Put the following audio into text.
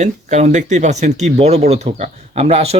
কারণ দেখতেই পাচ্ছেন কি বড় বড় থোকা। আমরা আসলে।